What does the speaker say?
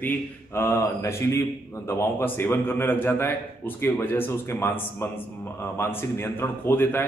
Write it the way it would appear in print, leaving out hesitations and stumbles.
नशीली दवाओं का सेवन करने लग जाता है, उसके वजह से उसके मानसिक नियंत्रण खो देता है।